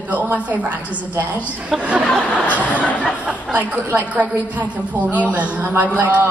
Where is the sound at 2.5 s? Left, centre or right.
Left.